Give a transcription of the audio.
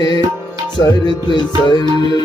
सर्द।